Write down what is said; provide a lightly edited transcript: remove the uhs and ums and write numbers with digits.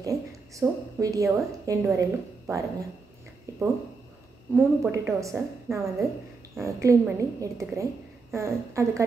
So வீடியோவை end வரையிலும் பாருங்கள். இப்போது 3 பொட்டேட்டோஸை நான் வந்து க்ளீன் பண்ணி எடுத்துக்கிறேன். அது கட்.